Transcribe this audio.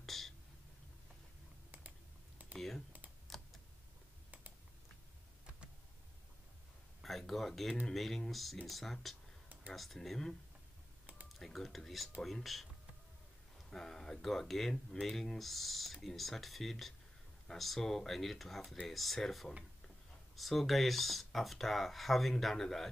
Here I go again, mailings, insert last name. I go to this point. I go again, mailings, insert feed. So I need to have the cell phone. So guys, after having done that,